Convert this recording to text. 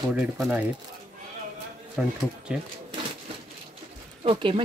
Coded पण आहेत front हुकचे. Okay.